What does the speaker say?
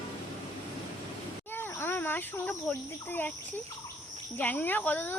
আমার মার সঙ্গে ভোট দিতে যাচ্ছি, জানি না কতদূর।